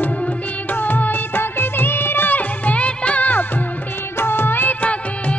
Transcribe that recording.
फूटी गोई तकदीर रे बेटा, फूटी गोई तकदीर।